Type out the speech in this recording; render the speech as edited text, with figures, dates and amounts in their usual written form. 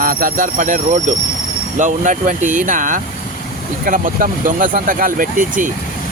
సర్దార్ పటేల్ రోడ్డులో ఉన్నటువంటి ఈయన ఇక్కడ మొత్తం దొంగ సంతకాలు పెట్టించి.